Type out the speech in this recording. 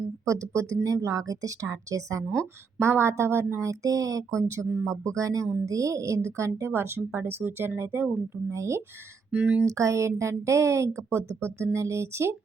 పొద్దు పొద్దున్నే వ్లాగ్ అయితే స్టార్ట్ చేశాను. మా వాతావరణం అయితే కొంచెం మబ్బుగానే ఉంది. ఎందుకంటే వర్షం పడే సూచనలు అయితే ఉంటున్నాయి. ఇంకా ఏంటంటే ఇంకా పొద్దు పొద్దున్నే లేచి.